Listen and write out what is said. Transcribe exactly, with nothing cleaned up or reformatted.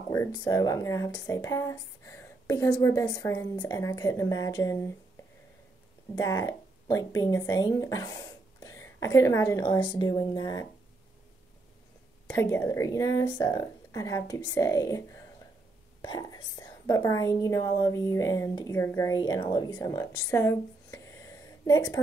Awkward, so I'm gonna have to say pass because we're best friends and I couldn't imagine that like being a thing. I couldn't imagine us doing that together, you know? So I'd have to say pass. But Brian, you know I love you and you're great and I love you so much. So next person.